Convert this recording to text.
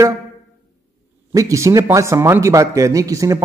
भाई किसी ने 5 सम्मान की बात कह दी, किसी ने।